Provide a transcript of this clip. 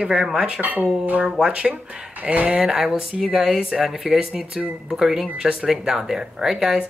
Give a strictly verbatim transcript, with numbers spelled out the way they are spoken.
You very much for watching, and I will see you guys. And if you guys need to book a reading, just link down there. All right, guys.